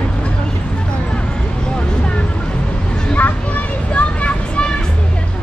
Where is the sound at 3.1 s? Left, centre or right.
Left.